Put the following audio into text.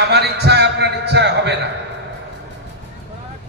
আমার ইচ্ছায় আপনার ইচ্ছায় হবে না।